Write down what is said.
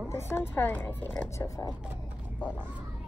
This one's probably my favorite so far. Hold on.